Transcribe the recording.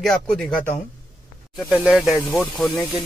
आपको दिखाता हूँ। सबसे पहले डैशबोर्ड खोलने के